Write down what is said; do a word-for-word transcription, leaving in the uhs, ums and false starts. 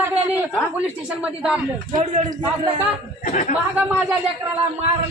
सगळ्यांनी police station मध्ये दाबलं दाबलं का? माग माझ्या लेकराला मार.